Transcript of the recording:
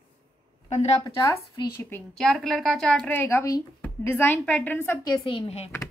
1550 free shipping. 4 colour का chart रहेगा भाई, डिजाइन पैटर्न सबके सेम है।